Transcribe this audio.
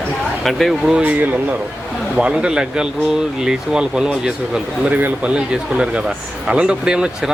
అంటే ఇప్పుడు వీళ్ళు ఉన్నారు, వాళ్ళంటే లెగ్గలరు, లేచి వాళ్ళ పనులు వాళ్ళు చేసుకోగలరు. మరి వీళ్ళ పనులు చేసుకోలేరు కదా. అలాంటప్పుడు ఏమైనా చిరాకు?